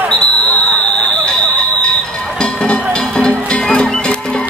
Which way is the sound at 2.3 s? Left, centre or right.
Centre.